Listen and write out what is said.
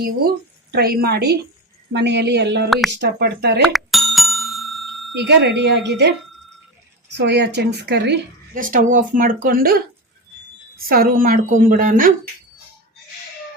ನೀವು ಟ್ರೈ ಮಾಡಿ, ಮನೆಯಲ್ಲಿ ಎಲ್ಲರೂ ಇಷ್ಟಪಡ್ತಾರೆ. ಈಗ ರೆಡಿಯಾಗಿದೆ soya chunks curry. ಈಗ ಸ್ಟವ್ ಆಫ್ ಮಾಡಿಕೊಂಡು ಸರ್ವ್ ಮಾಡ್ಕೊಂಬಿಡೋಣ.